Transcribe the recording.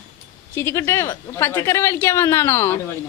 ചിരിക്കുട്ട് പച്ചക്കറി വലിക്കാൻ വന്നാണോ?